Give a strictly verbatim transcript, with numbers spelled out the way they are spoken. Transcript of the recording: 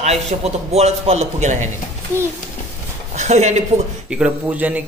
आयुष्य पोत बोळच पडलं फुगेला ह्याने ह्याने फुग. इकडे पूजाने.